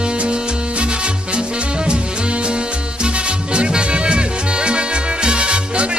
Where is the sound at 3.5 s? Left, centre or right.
Right.